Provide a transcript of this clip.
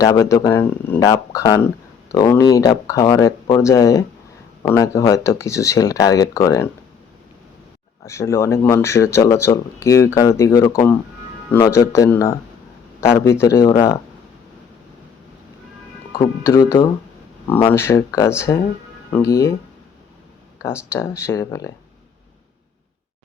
ডাবের দোকানে ডাব খান। তো উনি ডাব খাওয়ার এক পর্যায়ে ওনাকে হয়তো কিছু ছেলে টার্গেট করেন। আসলে অনেক মানুষের চলাচল, কেউই কারো দিকে ওরকম নজর দেন না, তার ভিতরে ওরা খুব দ্রুত মানুষের কাছে গিয়ে কাজটা সেরে ফেলে।